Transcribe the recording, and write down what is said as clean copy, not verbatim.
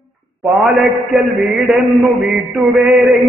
Palakkal വീടെന്നു വീട്ടുപേരെ.